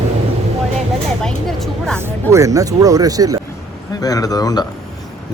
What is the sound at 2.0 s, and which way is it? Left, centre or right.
Speech, centre.